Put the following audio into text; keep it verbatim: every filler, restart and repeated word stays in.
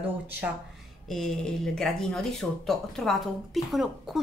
Doccia e il gradino di sotto, ho trovato un piccolo.